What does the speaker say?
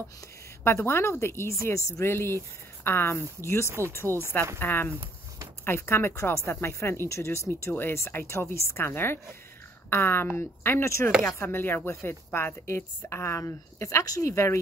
But one of the easiest, really useful tools that I've come across that my friend introduced me to is iTovi Scanner. I'm not sure if you are familiar with it, but it's actually very